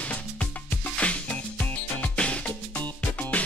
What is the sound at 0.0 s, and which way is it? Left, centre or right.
Music, left.